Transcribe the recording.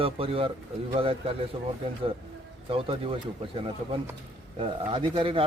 परिवार विभागात कार्यालयासमोर त्यांचं चौथा दिवस उपोषणाचा, पण अधिकाऱ्यांनी.